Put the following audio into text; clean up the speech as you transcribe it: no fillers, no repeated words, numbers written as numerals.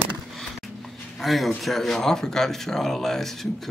I ain't gonna cap y'all. I forgot to try the last two.